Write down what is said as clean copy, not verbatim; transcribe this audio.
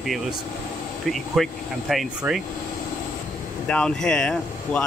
It was pretty quick and pain-free. Down here, what